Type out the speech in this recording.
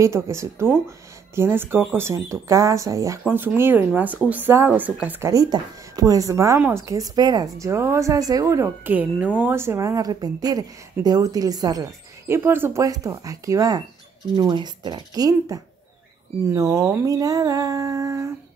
Que si tú tienes cocos en tu casa y has consumido y no has usado su cascarita, pues vamos, ¿qué esperas? Yo os aseguro que no se van a arrepentir de utilizarlas. Y por supuesto, aquí va nuestra quinta nominada.